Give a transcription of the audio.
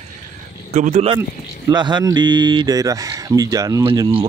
Kebetulan lahan di daerah Mijan.